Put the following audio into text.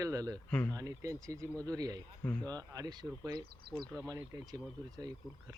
झालं आणि त्यांची जी मजुरी आहे किंवा 250 रुपये पोलप्रमाणे त्यांची मजुरीचा एकूण खर्च.